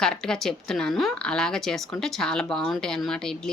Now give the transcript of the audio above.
కరెక్ట్గా చెప్తున్నాను. అలాగా చేసుకుంటే చాలా బాగుంటాయి అన్నమాట ఇడ్లీ.